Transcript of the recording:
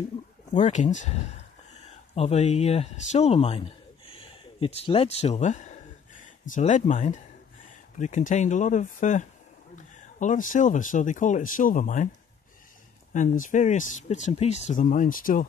Workings of a silver mine. It's lead silver. It's a lead mine, but it contained a lot of silver, so they call it a silver mine. And there's various bits and pieces of the mine still.